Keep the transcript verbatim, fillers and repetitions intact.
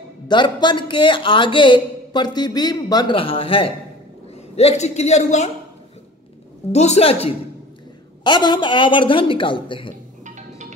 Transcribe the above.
दर्पण के आगे प्रतिबिंब बन रहा है। एक चीज क्लियर हुआ। दूसरा चीज, अब हम आवर्धन निकालते हैं।